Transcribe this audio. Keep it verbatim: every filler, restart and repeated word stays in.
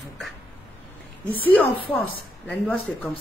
Avocat. Ici en France, la loi, c'est comme.